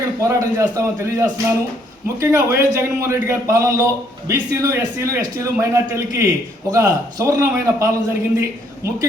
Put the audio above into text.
పోరాటం చేస్తామని తెలియజేస్తున్నాను. ముఖ్యంగా వైఎస్ జగన్మోహన్ రెడ్డి గారి పాలనలో బీసీలు, ఎస్సీలు, ఎస్టీలు, మైనార్టీలకి ఒక సువర్ణమైన పాలన జరిగింది. ముఖ్యంగా.